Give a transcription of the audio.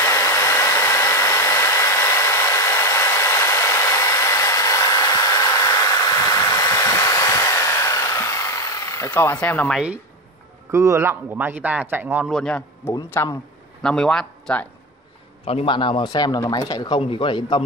Đấy, cho bạn xem là máy cưa lọng của Makita chạy ngon luôn nhá, 450W chạy. Cho những bạn nào mà xem là nó máy chạy được không thì có thể yên tâm.